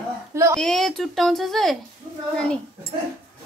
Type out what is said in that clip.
ल ए चुट्टाउँछ चाहिँ नानी।